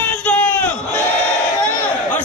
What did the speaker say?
दो। और।